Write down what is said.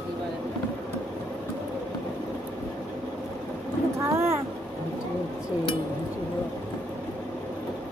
খাওয়া। হচ্ছে।